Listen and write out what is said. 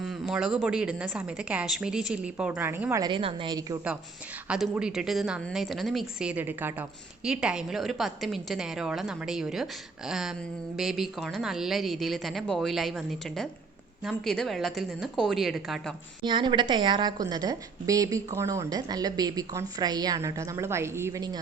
മുളക് പൊടി ഇടുന്ന സമയത്ത് കാശ്മീരി ചില്ലി പൗഡർ ആണെങ്കിൽ വളരെ നന്നായിരിക്കും കേട്ടോ. അതും കൂടി ഇട്ടിട്ട് ഇത് നന്നായി തന്നെ ഒന്ന് മിക്സ് ചെയ്തെടുക്കാം കേട്ടോ. ഈ ടൈമിൽ ഒരു 10 മിനിറ്റ് നേരമോളം നമ്മുടെ ഈ ഒരു ബേബി കോൺ നല്ല രീതിയിൽ തന്നെ ബോയിലായി വന്നിട്ടുണ്ട്. നമുക്കിത് വെള്ളത്തിൽ നിന്ന് കോരിയെടുക്കാം കേട്ടോ. ഞാനിവിടെ തയ്യാറാക്കുന്നത് ബേബി കോൺ കൊണ്ട് നല്ല baby corn fry ആണ് കേട്ടോ. നമ്മൾ ഈവനിങ്.